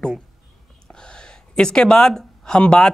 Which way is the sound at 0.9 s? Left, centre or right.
Centre.